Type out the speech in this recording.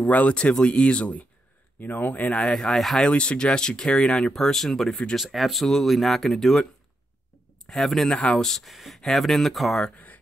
Relatively easily, you know, and I highly suggest you carry it on your person, but if you're just absolutely not going to do it, have it in the house, have it in the car.